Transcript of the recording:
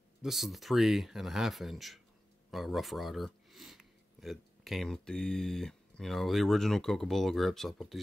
This is the 3.5 inch Rough Rider. It came with the, you know, the original Cocobolo grips. I put these